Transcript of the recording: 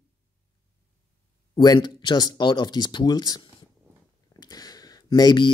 went just out of these pools. Maybe.